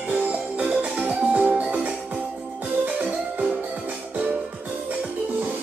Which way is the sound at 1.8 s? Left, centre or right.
Right.